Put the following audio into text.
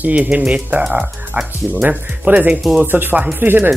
Que remeta a aquilo, né? Por exemplo, se eu te falar refrigerante,